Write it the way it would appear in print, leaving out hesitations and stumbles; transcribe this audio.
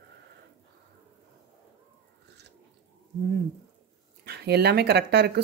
எல்லாமே கரெக்டாக இருக்குது.